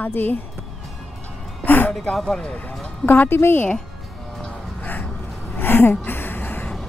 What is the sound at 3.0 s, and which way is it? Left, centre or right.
Speech, left.